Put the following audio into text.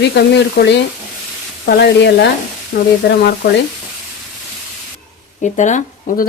ಕಮ್ಮಿ ಇಟ್ಕೊಳ್ಳಿ, ಫಲ ಹಿಡಿಯಲ್ಲ. ನೋಡಿ, ಈ ಥರ ಮಾಡ್ಕೊಳ್ಳಿ. ಈ ಥರ.